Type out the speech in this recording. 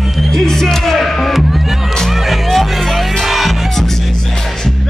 He said.